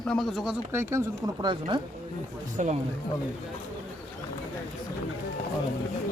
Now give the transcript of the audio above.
আপনি আমাকে যোগাযোগ রাখেন যদি কোনো প্রয়োজন হয়। আসসালামু আলাইকুম।